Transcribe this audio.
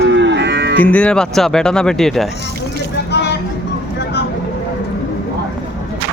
3 দিনের বাচ্চা, বেটা না বেটি এটা?